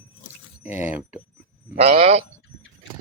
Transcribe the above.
ఏమిటో. ఆ?